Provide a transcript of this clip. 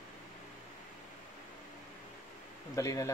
Dali na lang.